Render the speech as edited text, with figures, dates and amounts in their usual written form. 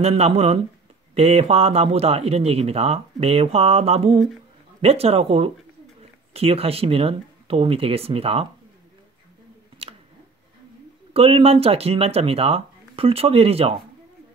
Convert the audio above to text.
나무는 매화나무다 이런 얘기입니다. 매화나무 매자라고 기억하시면 도움이 되겠습니다. 끌만자 길만자입니다. 풀초변이죠.